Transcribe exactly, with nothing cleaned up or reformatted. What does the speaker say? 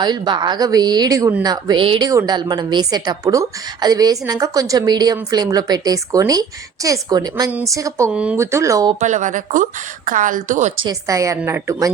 Oil బాగా వేడిగా ఉన్న వేడిగా ఉండాలి మనం వేసేటప్పుడు. అది వేసినాక కొంచెం మీడియం ఫ్లేమ్లో పెట్టేసుకొని చేసుకోండి. మంచిగా పొంగుతూ లోపల వరకు కాలుతూ వచ్చేస్తాయి అన్నట్టు.